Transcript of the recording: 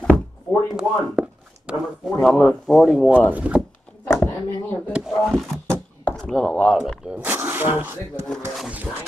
41. Number 41. Number 41. We've done that many of this, bro. I've done a lot of it, dude. 5, 6, I think we're at 9.